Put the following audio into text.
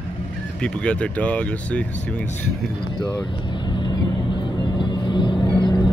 People got their dog. Let's see if we can see the dog.